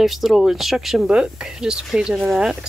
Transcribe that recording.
Little instruction book, just a page out of that.